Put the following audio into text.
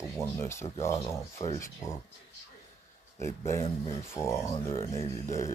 The Oneness of God on Facebook. They banned me for 180 days.